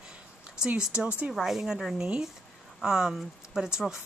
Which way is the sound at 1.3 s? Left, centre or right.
Centre.